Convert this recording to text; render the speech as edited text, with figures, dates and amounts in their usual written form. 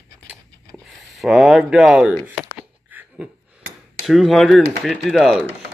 $5. $250.